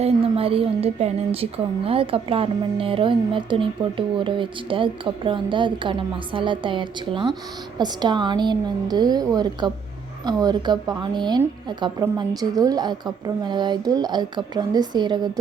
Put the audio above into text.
இந்த மாதிரி வந்து பிணைஞ்சிக்கோங்க. அதுக்கப்புறம் அரை மணி நேரம் இந்த மாதிரி துணி போட்டு ஊற வச்சுட்டு அதுக்கப்புறம் வந்து அதுக்கான மசாலா தயாரிச்சிக்கலாம். ஃபஸ்ட்டு ஆனியன் வந்து ஒரு கப் ஆனியன், அதுக்கப்புறம் மஞ்சள் தூள், அதுக்கப்புறம் மிளகாய் தூள், அதுக்கப்புறம் வந்து சீரகத்தூள்.